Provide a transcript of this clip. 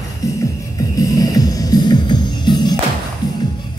(no speech)